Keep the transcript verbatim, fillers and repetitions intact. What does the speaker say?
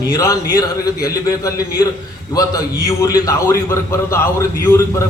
ನೀರ ನೀರು ಹರಿಗತ್ತೆ, ಎಲ್ಲಿ ಬೇಕಲ್ಲಿ ನೀರು. ಇವತ್ತು ಈ ಊರ್ಲಿಂದ ಆ ಊರಿಗೆ ಬರಕ್ಕೆ ಬರೋದು, ಆ ಊರಿಂದ ಈ ಊರಿಗೆ ಬರಕ್ಕೆ.